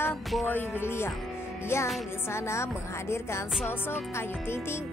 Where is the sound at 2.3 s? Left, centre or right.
Left.